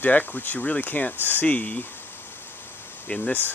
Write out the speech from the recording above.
Deck, which you really can't see in this